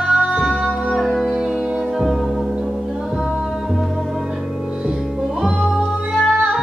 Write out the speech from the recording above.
멀리서도 널 보며.